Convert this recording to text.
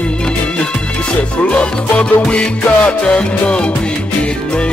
He said blood for the weak heart and the wicked.